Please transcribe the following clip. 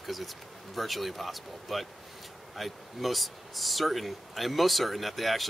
because it's virtually impossible. But I am most certain that they actually